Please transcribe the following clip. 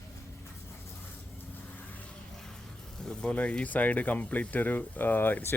അതുപോലെ ഈ side complete ഒരു